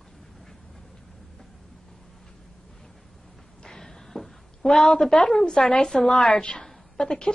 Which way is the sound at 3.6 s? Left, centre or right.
Centre.